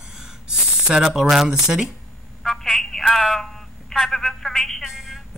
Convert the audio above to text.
Set up around the city. Okay, type of information?